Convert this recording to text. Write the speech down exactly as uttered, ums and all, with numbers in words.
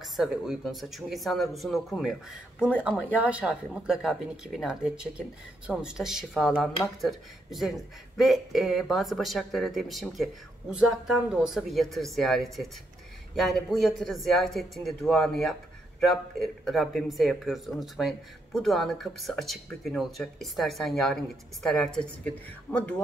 Kısa ve uygunsa. Çünkü insanlar uzun okumuyor. Bunu ama yağ şafi mutlaka bin iki bin adet çekin. Sonuçta şifalanmaktır. Üzerinize. Ve e, bazı başaklara demişim ki uzaktan da olsa bir yatır ziyaret et. Yani bu yatırı ziyaret ettiğinde duanı yap. Rab, Rabbimize yapıyoruz, unutmayın. Bu duanın kapısı açık bir gün olacak. İstersen yarın git, ister ertesi gün. Ama dua